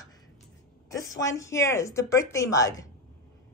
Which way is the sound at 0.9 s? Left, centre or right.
Centre.